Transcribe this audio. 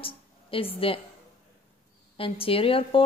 Is the anterior.